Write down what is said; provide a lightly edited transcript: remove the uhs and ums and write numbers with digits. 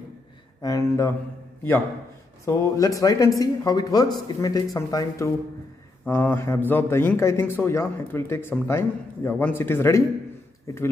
And yeah, so let's write and see how it works. It may take some time to absorb the ink, I think so. Yeah, it will take some time. Yeah, once it is ready, it will.